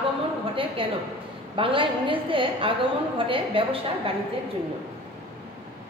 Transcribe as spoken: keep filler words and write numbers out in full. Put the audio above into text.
আগমন ঘটে কেন? বাংলায় ইংরেজদের আগমন ঘটে ব্যবসা বাণিজ্যের জন্য।